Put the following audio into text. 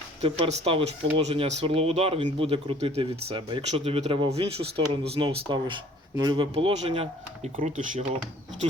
Тепер ставиш положення сверлоудар, він буде крутити від себе. Якщо тобі треба в іншу сторону, знов ставиш нульове положення і крутиш його в ту.